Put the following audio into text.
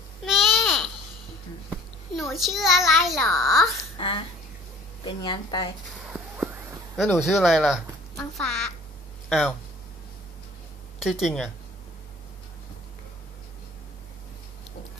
แม่ หนูชื่ออะไรเหรอ อ่ะ เป็นงั้นไป แล้วหนูชื่ออะไรล่ะ มังฟ้า อ้าว ชื่อจริงอ่ะ